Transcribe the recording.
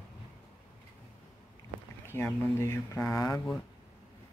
Aqui a bandeja para água.